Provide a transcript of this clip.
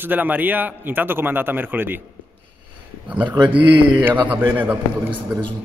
Della Maria, intanto com'è andata mercoledì? Mercoledì è andata bene dal punto di vista del risultato.